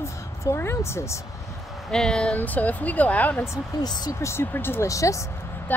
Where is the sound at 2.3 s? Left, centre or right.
Left.